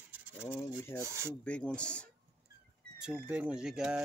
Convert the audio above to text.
Oh, we have two big ones. Two big ones, you guys.